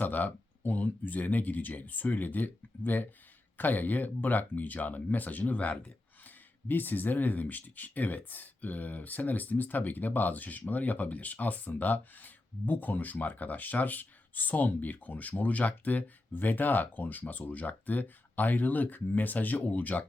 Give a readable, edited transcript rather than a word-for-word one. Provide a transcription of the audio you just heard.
Da onun üzerine gideceğini söyledi ve Kaya'yı bırakmayacağını mesajını verdi. Biz sizlere ne demiştik? Evet, senaristimiz tabii ki de bazı şaşırtmalar yapabilir. Aslında bu konuşma arkadaşlar son bir konuşma olacaktı. Veda konuşması olacaktı. Ayrılık mesajı olacaktı.